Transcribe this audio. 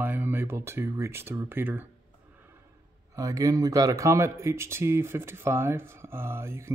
I am able to reach the repeater. Again, we've got a Comet HT55. You can